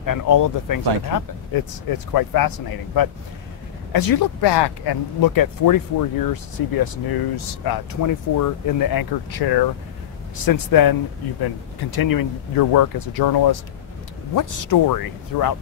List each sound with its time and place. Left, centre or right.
0.0 s speech: left